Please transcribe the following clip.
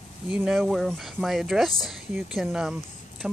You know where my address. You can come.